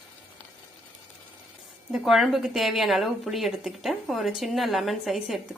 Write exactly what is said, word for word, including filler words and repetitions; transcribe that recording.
இந்த குழம்புக்கு தேவையான அளவு புளி எடுத்துக்கிட்டேன். ஒரு சின்ன லெமன் சைஸ் எடுத்து.